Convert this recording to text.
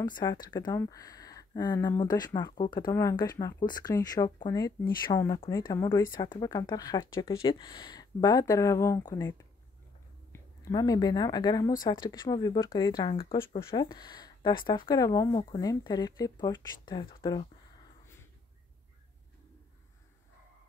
Сатр кадом намудаш маъқул, кадом рангаш маъқул, скриншот кунед, нишона кунед, ҳамон рӯи сатр ба камтар хатча кашед, баъд равон кунед. Ман мебинам, агар ҳамон сатре ки шумо выбор кардед рангакош бошад, доставка равон мекунем тариқи почта, духтаро.